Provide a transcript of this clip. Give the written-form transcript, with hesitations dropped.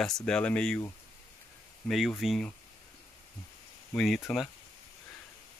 O resto dela é meio vinho. Bonito, né?